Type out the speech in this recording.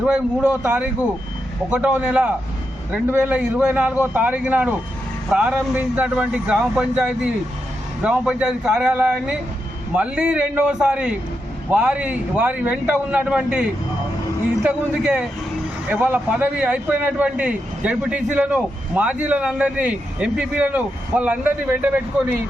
23వ తారీఖు 1వ నెల 2024 తారీఖు నాడు ప్రారంభించినటువంటి గ్రామ పంచాయతీ కార్యాలయాన్ని మళ్ళీ రెండవసారి వారి వెంట ఉన్నటువంటి ఇంతకుముందుకే వాళ్ళ పదవి అయిపోయినటువంటి జడ్పీటీసీలను, మాజీలను అందరినీ, ఎంపీపీలను వాళ్ళందరినీ వెంట పెట్టుకొని.